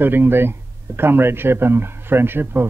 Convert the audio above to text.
Including the comradeship and friendship of